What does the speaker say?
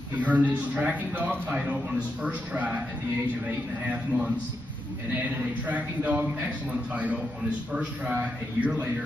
He earned his tracking dog title on his first try at the age of 8.5 months and added a tracking dog excellent title on his first try a year later.